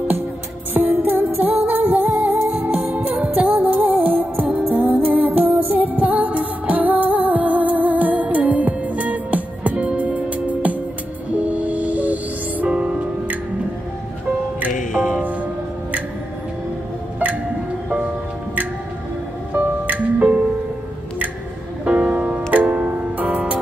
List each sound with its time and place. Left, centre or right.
0.7 s music: right
15.0 s music: right
19.5 s music: right
21.8 s music: right